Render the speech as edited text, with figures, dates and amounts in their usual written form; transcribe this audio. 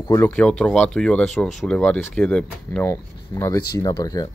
Quello che ho trovato io adesso sulle varie schede, ne ho una decina perché